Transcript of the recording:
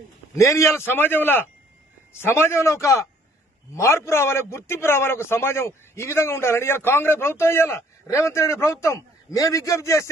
నేను ఇవాళ సమాజంలో ఒక మార్పు రావాలి, గుర్తింపు రావాలి, ఒక సమాజం ఈ విధంగా ఉండాలని ఇవాళ కాంగ్రెస్ ప్రభుత్వం, ఇవాళ రేవంత్ రెడ్డి ప్రభుత్వం మేము విజ్ఞప్తి చేస్తే.